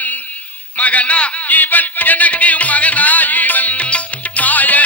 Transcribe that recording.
மகனா இவன் எனக்கு மகனா இவன் மாய.